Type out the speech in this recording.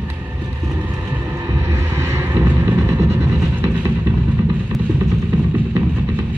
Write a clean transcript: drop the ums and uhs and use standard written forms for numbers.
(no speech)